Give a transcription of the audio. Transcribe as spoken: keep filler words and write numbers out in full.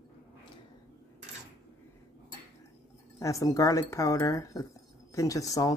I have some garlic powder, a pinch of salt.